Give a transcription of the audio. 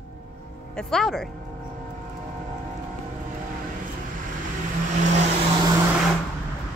It's louder.